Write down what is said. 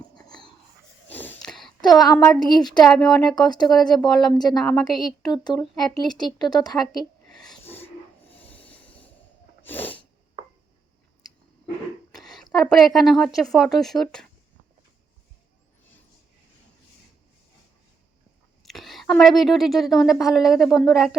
তো আমার গিফটটা আমি অনেক কষ্ট করে যে বললাম যে না আমাকে একটু তুল, অ্যাটলিস্ট একটু তো থাকি। তারপরে এখানে হচ্ছে ফটোশ্যুট। আমার ভিডিওটি যদি তোমাদের ভালো লাগে তো বন্ধুরা একটা